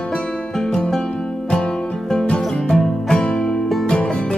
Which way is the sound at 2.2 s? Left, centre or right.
Centre.